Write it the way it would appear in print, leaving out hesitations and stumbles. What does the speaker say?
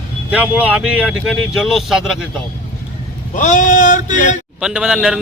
त्यामुळं आम्ही या ठिकाणी जल्लोष साजरा करीत आहोत. पंतप्रधान नरेंद्र.